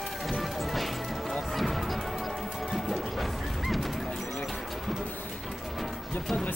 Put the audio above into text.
Il n'y a pas de